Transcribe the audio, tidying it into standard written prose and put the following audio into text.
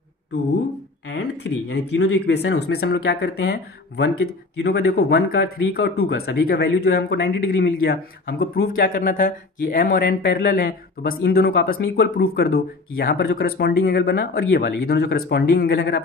2 and 3, यानी तीनों जो इक्वेशन है उसमें से हम लोग क्या करते हैं, 1 के तीनों का देखो 1 का, 3 का और 2 का, सभी का वैल्यू जो है हमको 90 डिग्री मिल गया। हमको प्रूव क्या करना था कि m और n parallel हैं, तो बस इन दोनों को आपस में इक्वल प्रूव कर दो कि यहाँ पर जो करस्पॉन्डिंग एंगल बना और ये वाले, ये दोनों जो करस्पॉन्डिंग एंगल अगर।